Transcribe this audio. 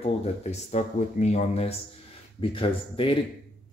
That they stuck with me on this, because they